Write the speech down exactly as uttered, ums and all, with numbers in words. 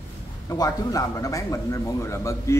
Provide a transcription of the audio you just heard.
Nó qua trứng làm rồi nó bán mình nên mọi người là bên kia.